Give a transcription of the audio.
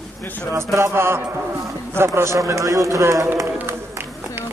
Pierwsza sprawa. Zapraszamy na jutro.